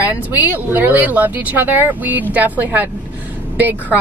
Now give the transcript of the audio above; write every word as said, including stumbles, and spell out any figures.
Friends. We literally loved each other. We definitely had big crush.